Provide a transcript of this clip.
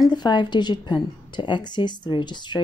And the 5-digit PIN to access the registration.